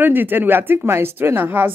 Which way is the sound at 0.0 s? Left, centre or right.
Right.